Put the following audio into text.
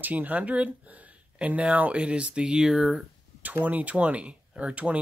1900, and now it is the year 2020 or